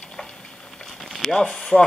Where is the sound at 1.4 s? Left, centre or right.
Centre.